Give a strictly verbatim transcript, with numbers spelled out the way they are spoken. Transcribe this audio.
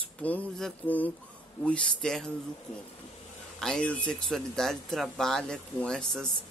Esponja com o externo do corpo. A endossexualidade trabalha com essas.